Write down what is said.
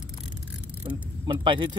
มันไปทื